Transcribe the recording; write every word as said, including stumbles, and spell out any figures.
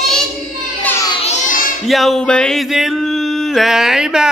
يومئذ ناعمة.